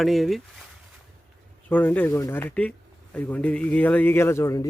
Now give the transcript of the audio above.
ఇవి చూడండి, ఇదిగోండి అరటి, ఇదిగోండి ఈ గెల చూడండి.